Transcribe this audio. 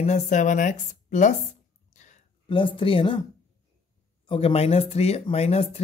-7x plus 3 है ना, okay -3 -3।